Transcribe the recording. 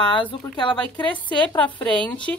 Vaso, porque ela vai crescer pra frente.